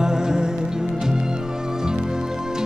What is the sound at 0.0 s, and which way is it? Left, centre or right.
Music, right.